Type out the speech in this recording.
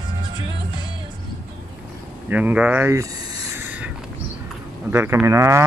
Yan guys. Order kami ng